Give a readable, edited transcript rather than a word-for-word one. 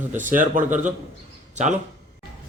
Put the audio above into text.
તો શેર પણ કરજો. ચાલો.